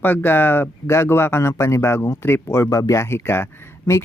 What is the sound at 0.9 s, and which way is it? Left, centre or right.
Speech, left.